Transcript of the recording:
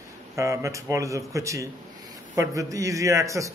metropolis of Kochi, but with easy access.